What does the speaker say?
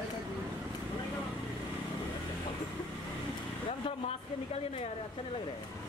यार थोड़ा मास्क के निकालिए ना यार, अच्छा नहीं लग रहा है।